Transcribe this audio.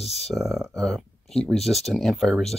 Is heat resistant and fire resistant.